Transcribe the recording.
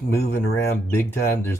moving around big time. There's